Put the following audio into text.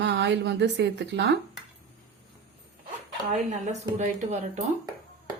Oil வந்து சேர்த்துக்கலாம். Oil நல்லா சூடாயிட்டு வரட்டும்.